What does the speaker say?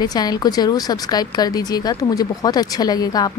Channel को ज़रूर subscribe कर दीजिएगा, तो मुझे बहुत अच्छा लगेगा। आप।